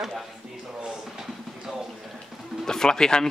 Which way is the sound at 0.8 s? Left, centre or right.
Centre.